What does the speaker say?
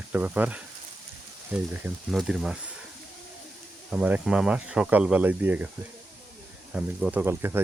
একটা ব্যাপার, এই দেখেন নদীর মাছ, আমার এক মামা সকালবেলায় দিয়ে গেছে। আমি গতকালকে।